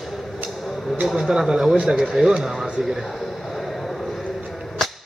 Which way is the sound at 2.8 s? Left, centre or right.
Centre.